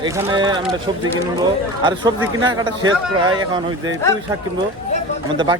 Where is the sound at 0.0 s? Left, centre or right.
Centre.